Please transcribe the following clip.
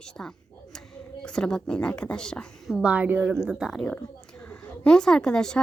Tamam. Kusura bakmayın arkadaşlar. Bağırıyorum da bağırıyorum. Neyse arkadaşlar.